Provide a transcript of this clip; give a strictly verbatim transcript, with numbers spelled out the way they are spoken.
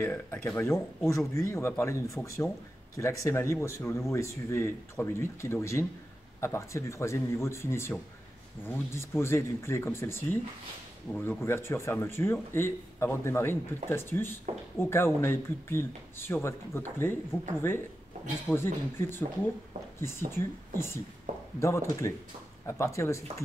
À Cavaillon. Aujourd'hui, on va parler d'une fonction qui est l'accès main libre sur le nouveau S U V trois mille huit qui est d'origine à partir du troisième niveau de finition. Vous disposez d'une clé comme celle-ci, donc ouverture, fermeture, et avant de démarrer, une petite astuce, au cas où vous n'avez plus de pile sur votre, votre clé, vous pouvez disposer d'une clé de secours qui se situe ici, dans votre clé. À partir de cette clé,